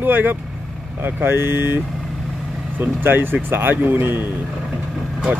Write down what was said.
ด้วยครับ ถ้าใคร สนใจศึกษาอยู่นี่ ก็